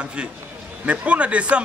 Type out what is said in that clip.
Janvier, mais mpo na décembre.